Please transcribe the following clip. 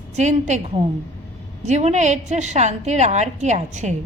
চিন্তে ঘুম। জীবনে এর চেয়ে শান্তির আর কি আছে?